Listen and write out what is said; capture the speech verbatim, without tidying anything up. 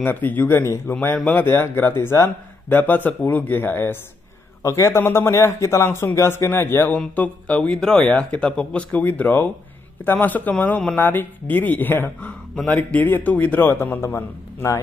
Ngerti juga nih, lumayan banget ya, gratisan dapat sepuluh G H S. Oke teman-teman ya, kita langsung gaskan aja untuk uh, withdraw ya. Kita fokus ke withdraw. Kita masuk ke menu menarik diri ya. Menarik diri itu withdraw teman-teman. Nah,